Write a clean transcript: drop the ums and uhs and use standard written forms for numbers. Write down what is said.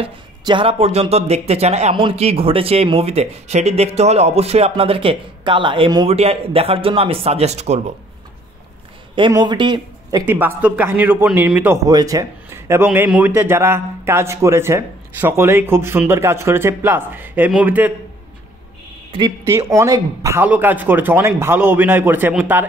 চেহারা পর্যন্ত দেখতে চায় না। এমন কি ঘটেছে এই মুভিতে সেটি দেখতে হলে অবশ্যই আপনাদেরকে কালা এই মুভিটি দেখার জন্য আমি সাজেস্ট করব। এই মুভিটি একটি বাস্তব কাহিনীর উপর নির্মিত হয়েছে এবং এই মুভিতে যারা কাজ করেছে সকলেই খুব সুন্দর কাজ করেছে। প্লাস এই মুভিতে তৃপ্তি অনেক ভালো কাজ করেছে, অনেক ভালো অভিনয় করেছে এবং তার